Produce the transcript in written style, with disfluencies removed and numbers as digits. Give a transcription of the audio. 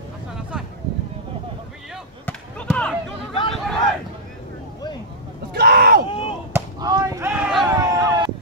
Let's go!